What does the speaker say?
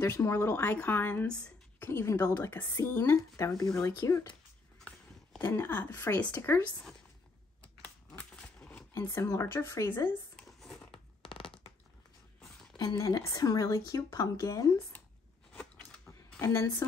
There's more little icons. You can even build like a scene. That would be really cute. Then the phrase stickers and some larger phrases. And then some really cute pumpkins. And then some